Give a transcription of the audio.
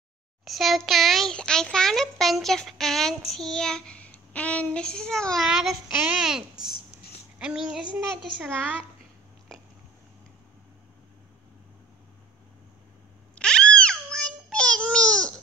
So guys, I found a bunch of ants here, and this is a lot of ants. I mean, isn't that just a lot? Ah, one bit me!